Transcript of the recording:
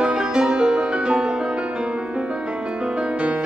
(no speech)